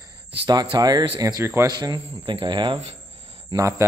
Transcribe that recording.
The stock tires, answer your question, I think I have. Not that.